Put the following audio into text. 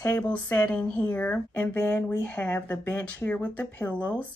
Table setting here. And then we have the bench here with the pillows.